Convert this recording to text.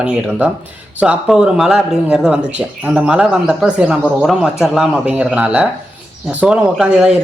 பண்ணிக்கிட்டு இருந்தோம். ஸோ அப்போ ஒரு மழை அப்படிங்கிறது வந்துச்சு. அந்த மழை வந்தப்போ சரி நம்ம ஒரு உரம் வச்சிடலாம் அப்படிங்கிறதுனால சோளம் உட்காந்தே தான்.